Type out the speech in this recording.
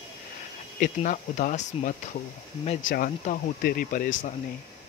इतना उदास मत हो, मैं जानता हूँ तेरी परेशानी।